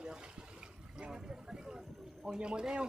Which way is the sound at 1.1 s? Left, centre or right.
Centre.